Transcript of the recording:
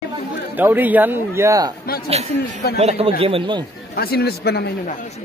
Da·ode ian ia. Mai dakgipa game inming?